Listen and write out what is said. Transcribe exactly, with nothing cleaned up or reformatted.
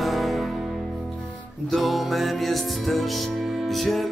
Domem jest też ziemia.